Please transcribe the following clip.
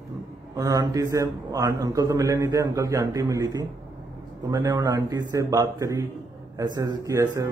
उन आंटी से, अंकल तो मिले नहीं थे, अंकल की आंटी मिली थी। तो मैंने उन आंटी से बात करी ऐसे कि ऐसे।